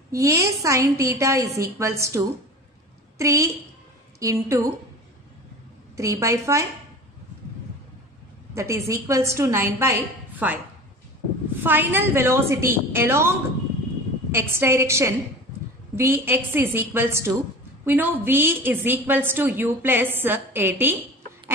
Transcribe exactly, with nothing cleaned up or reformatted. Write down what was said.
A sin theta is equals to three into three by five, that is equals to nine by five. Final velocity along x direction Vx is equals to, we know V is equals to U plus A T.